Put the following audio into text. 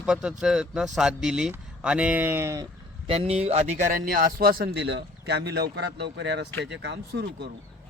पद्धतीनं साथ दिली आणि त्यांनी अधिकाऱ्यांनी आश्वासन दिलं की आम्ही लवकरात लवकर या रस्त्याचे काम सुरू करू.